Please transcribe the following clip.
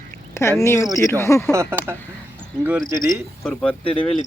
தண்ணி ஊற்றிடுவோம். இங்கே ஒரு செடி, ஒரு 10 இடைவெளி.